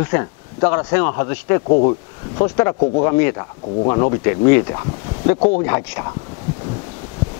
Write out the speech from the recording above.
線。だから線を外してこう、そしたらここが見えた。ここが伸びて見えた。で、こういうふうに入ってきた。